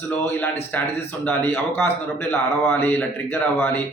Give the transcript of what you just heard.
లో ఇలాంటి స్ట్రాటజీస్ ఉండాలి, అవకాశం ఉన్నప్పుడు ఇలా అరవాలి, ఇలా ట్రిగ్గర్ అవ్వాలి.